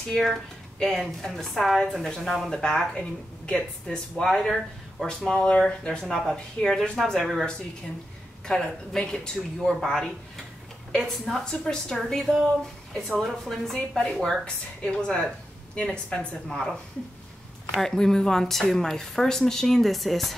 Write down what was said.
Here and the sides, and there's a knob on the back, and it gets this wider or smaller. There's a knob up here. There's knobs everywhere, so you can kind of make it to your body. It's not super sturdy though. It's a little flimsy, but it works. It was a inexpensive model. All right, we move on to my first machine. This is